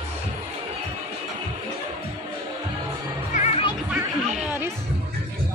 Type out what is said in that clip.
Aris.